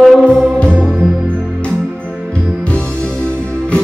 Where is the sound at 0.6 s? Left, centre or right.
Centre.